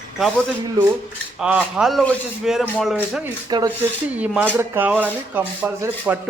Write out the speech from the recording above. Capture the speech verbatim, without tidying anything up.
కాకపోతే వీళ్ళు ఆ హాల్లో వచ్చేసి వేరే మోడల్ వేసాం. ఇక్కడ వచ్చేసి ఈ మాదిరి కావాలని కంపల్సరీ పట్టు.